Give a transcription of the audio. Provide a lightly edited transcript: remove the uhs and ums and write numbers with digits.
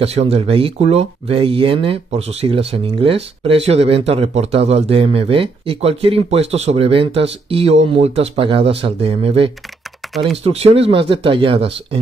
Del vehículo, VIN por sus siglas en inglés, precio de venta reportado al DMV y cualquier impuesto sobre ventas y o multas pagadas al DMV. Para instrucciones más detalladas en